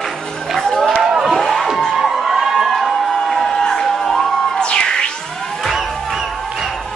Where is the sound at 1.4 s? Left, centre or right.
Centre.